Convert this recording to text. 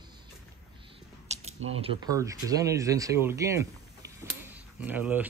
Monitor purge percentage, then sealed again. Now let us